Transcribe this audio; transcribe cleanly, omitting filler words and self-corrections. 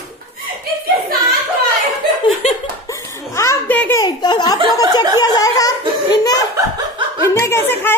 इसके साथ। आप देखें तो आप लोगों का चेक किया जाएगा इनने कैसे खाया।